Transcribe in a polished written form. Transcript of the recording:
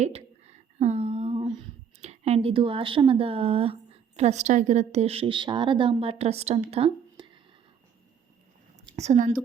And ಇದು ಆಶ್ರಮದ trust ಆಗಿರುತ್ತೆ, ಶ್ರೀ ಶಾರದಾಂಬ ಟ್ರಸ್ಟ್ ಅಂತ. ಸೊ ನಂದು.